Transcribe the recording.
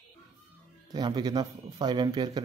तो यहाँ पे कितना 5 एम्पियर।